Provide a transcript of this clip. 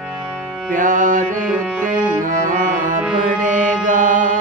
प्यार उतना बढ़ेगा।